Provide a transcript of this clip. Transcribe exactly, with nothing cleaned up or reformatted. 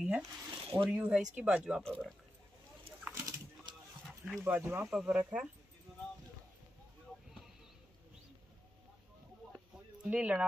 है। और यू है इसकी बाजुआ पर वर्क, you बाजुआ पर वर्क है। लीलना।